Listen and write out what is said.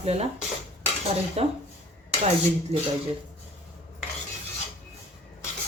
आपल्याला फार इथं काळजी घेतली पाहिजे.